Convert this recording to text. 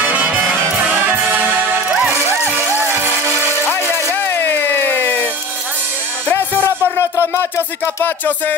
¡Ay, ay, ay! 3 hurras por nuestros machos y capachos.